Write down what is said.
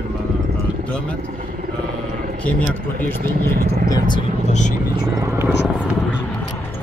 Dëmet. Kemi aktualisht dhe një helikopter, të cilin mund ta shihni, që është në fluturim.